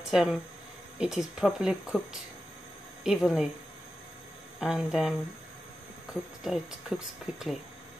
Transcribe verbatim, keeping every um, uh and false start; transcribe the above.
Um, it is properly cooked evenly and um, cooked, it cooks quickly.